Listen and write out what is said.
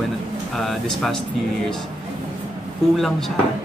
This past few years, kulang siya.